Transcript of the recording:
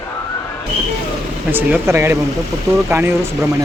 Friends, ಇಲ್ಲಿ ಹೋಗ್ತಾರೆ ಗಾಡಿ ಬಂದ್ಬಿಟ್ಟು ಪುತ್ತೂರು, ಕಾಣಿಯೂರು, ಸುಬ್ರಹ್ಮಣ್ಯ.